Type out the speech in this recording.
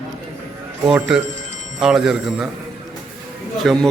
ഓട്ട് ആളെ ചേർക്കുന്ന. ചെമ്മു.